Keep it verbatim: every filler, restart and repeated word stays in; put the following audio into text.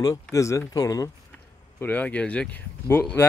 Kızı, torunu buraya gelecek. Bu.